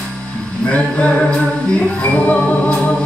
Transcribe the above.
Never before.